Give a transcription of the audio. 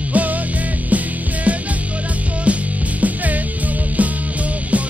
Con el en el corazón es provocado por.